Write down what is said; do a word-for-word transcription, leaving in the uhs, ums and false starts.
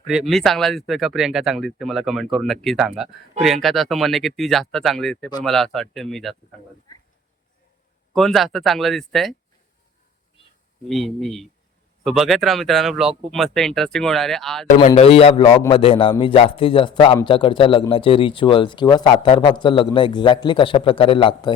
प्रिय मी चांगला दिसतोय का प्रियंका चांगली दिसते, मला कमेंट करून नक्की सांगा. प्रियंकाचं असं म्हणणं आहे की ती जास्त चांगली दिसते, पण मला असं वाटतं मी जास्त चांगला दिसतोय. कोण जास्त चांगलं दिसतंय? मी मी. सो बघत राहा मित्रांनो, ब्लॉग खूप मस्त इंटरेस्टिंग होणार आहे आज. तर मंडळी, या व्लॉगमध्ये ना मी जास्तीत जास्त आमच्याकडच्या लग्नाचे रिच्युअल्स किंवा सातार भागचं लग्न एक्झॅक्टली कशा प्रकारे लागतं.